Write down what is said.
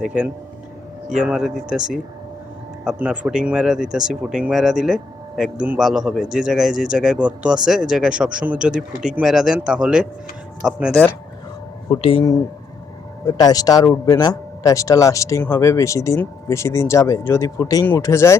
দেখেন ইয়ে মারে দিতেছি, আপনার ফুটিং মারা দিতেছি। ফুটিং মারা দিলে একদম ভালো হবে। যে জায়গায় যে জায়গায় গর্ত আছে এ জায়গায় সবসময় যদি ফুটিং মারা দেন তাহলে আপনাদের ফুটিং টাইলসটা আর উঠবে না, টাইলসটা লাস্টিং হবে বেশি দিন, বেশি দিন যাবে। যদি ফুটিং উঠে যায়।